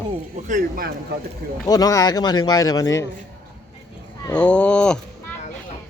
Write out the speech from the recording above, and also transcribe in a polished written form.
บ่เคยมานำเขาจะเกลือ โอ้น้องอายก็มาถึงไวแต่วันนี้ โอ้